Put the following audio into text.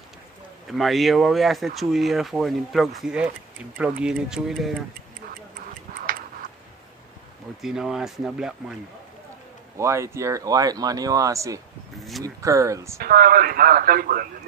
Him a hear what we a seh through the earphone, him plug, see deh, him plug in it through deh, you know. But him nuh waan see no black man. White hair, white man him waan see. With curls.